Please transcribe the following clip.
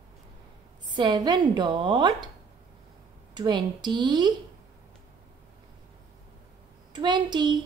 7 dot 20 20.